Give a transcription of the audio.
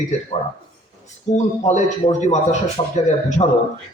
করা, school, college, মসজিদ, মাদ্রাসা সব জায়গায় বোঝানো।